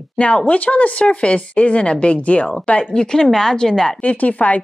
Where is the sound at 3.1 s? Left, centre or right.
Centre.